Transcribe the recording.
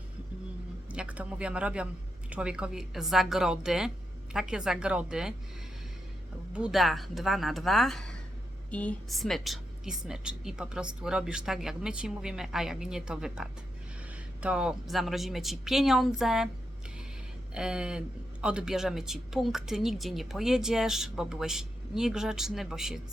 Jak to mówią, robią człowiekowi zagrody, takie zagrody, buda 2 na 2 i smycz, i smycz. I po prostu robisz tak, jak my ci mówimy, a jak nie, to wypad. To zamrozimy ci pieniądze, odbierzemy ci punkty, nigdzie nie pojedziesz, bo byłeś niegrzeczny, bo się